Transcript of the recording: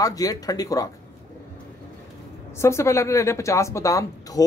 जेठ ठंडी खुराक। सबसे पहले आपने लेने 50 बादाम धो।